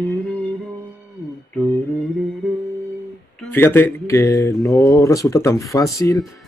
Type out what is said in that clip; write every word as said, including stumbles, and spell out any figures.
Fíjate que no resulta tan fácil.